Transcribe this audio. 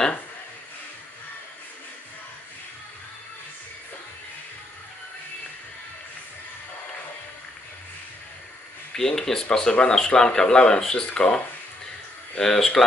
Pięknie spasowana szklanka, wlałem wszystko.